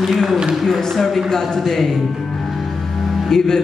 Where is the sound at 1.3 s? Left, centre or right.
Centre.